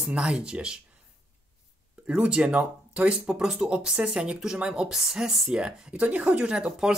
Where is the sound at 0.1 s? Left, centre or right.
Right.